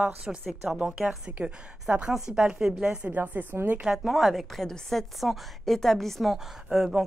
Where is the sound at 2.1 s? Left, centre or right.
Centre.